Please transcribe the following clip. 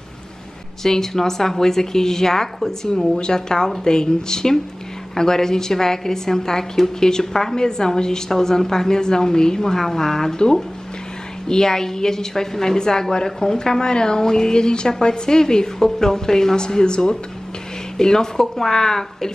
Gente, nosso arroz aqui já cozinhou, já tá al dente. Agora a gente vai acrescentar aqui o queijo parmesão. A gente tá usando parmesão mesmo, ralado. E aí a gente vai finalizar agora com o camarão e a gente já pode servir. Ficou pronto aí nosso risoto. Ele não ficou com a... Ele